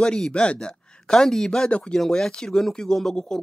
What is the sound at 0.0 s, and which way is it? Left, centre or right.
A man's voice, centre.